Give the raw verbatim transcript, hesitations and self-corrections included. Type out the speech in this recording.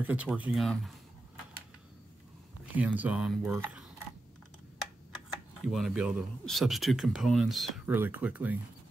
Circuits working on hands-on work. You want to be able to substitute components really quickly.